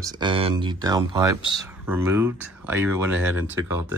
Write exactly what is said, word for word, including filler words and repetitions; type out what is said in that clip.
And the downpipes removed. I even went ahead and took off the